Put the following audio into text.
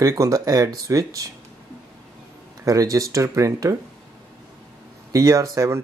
Click on the add switch, register printer, PR7.